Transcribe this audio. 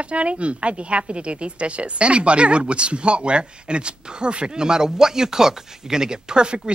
Tony, I'd be happy to do these dishes. Anybody would with Smartware, and it's perfect. No matter what you cook, you're going to get perfect results.